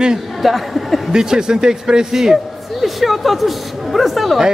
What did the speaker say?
Da. De ce? Sunt expresiv. Și eu totuși brăstălor.